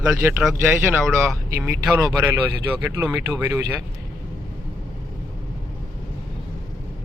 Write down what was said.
આગળ જે ટ્રક જાય છે ને આવડો, એ મીઠાનો ભરેલો છે. જો કેટલું મીઠું ભર્યું છે.